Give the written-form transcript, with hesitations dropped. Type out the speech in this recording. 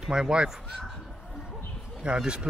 My wife. Yeah, this